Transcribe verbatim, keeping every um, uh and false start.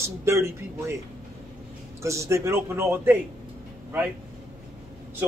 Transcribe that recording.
Some dirty people here. Because they've been open all day, right? So.